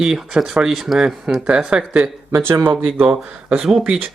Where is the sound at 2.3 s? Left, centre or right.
Right.